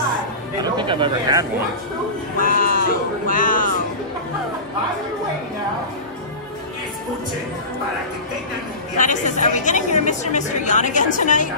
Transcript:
I don't think I've ever had one. Wow, wow. Gladys says, are we going to hear Mr. Mr. Yawn again tonight?